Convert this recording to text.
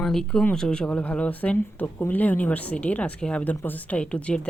আলাইকুম, আশা করি সকলে ভালো আছেন। তো কুমিল্লা ইউনিভার্সিটির আজকে আবেদন প্রসেসটা A to Z।